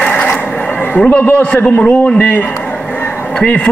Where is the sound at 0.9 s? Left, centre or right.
Left.